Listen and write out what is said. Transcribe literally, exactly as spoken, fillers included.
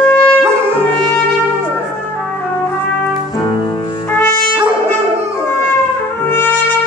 (no speech)